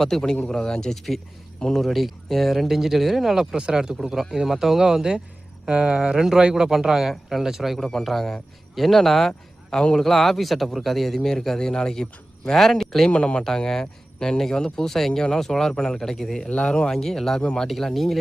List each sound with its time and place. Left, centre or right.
0.0 s a man's voice: centre
1.8 s speech: centre
7.8 s a man's voice: centre
9.6 s a man's voice: centre
13.1 s a man's voice: left
13.4 s a man's voice: centre
16.5 s a man's voice: left
16.9 s a man's voice: centre
17.7 s speech: centre